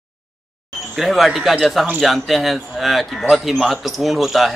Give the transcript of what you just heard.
गृह वाटिका जैसा हम जानते हैं कि बहुत ही महत्वपूर्ण होता है।